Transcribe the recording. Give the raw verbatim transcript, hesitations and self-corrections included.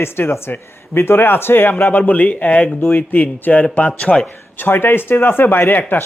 Stage আছে, ভিতরে আছে, আমরা আবার বলি এক দুই তিন চার পাঁচ ছয়, ছয়টা স্টেজ আছে, বাইরে একটা।